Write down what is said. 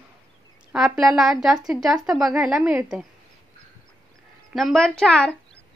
आपल्याला जास्तीत जास्त बघायला मिळते. नंबर 4.